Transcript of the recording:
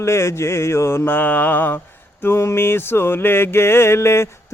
যেও না। তুমি চলে গেলে।